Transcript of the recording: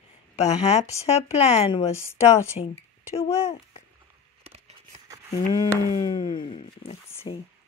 Perhaps her plan was starting to work. Let's see.